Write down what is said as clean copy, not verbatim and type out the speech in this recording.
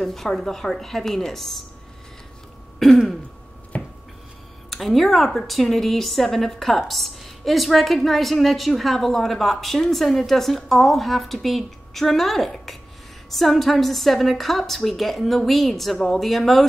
Been part of the heart heaviness. And your opportunity, Seven of Cups, is recognizing that you have a lot of options and it doesn't all have to be dramatic. Sometimes the Seven of Cups, we get in the weeds of all the emotions.